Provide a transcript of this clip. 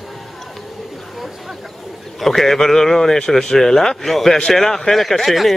אוקיי, אבל זה לא עונה של השאלה. והשאלה, החלק השני.